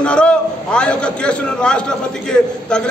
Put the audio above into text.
ఉన్నారో ఆ యొక్క కేసును రాష్ట్రపతికి తగిలి.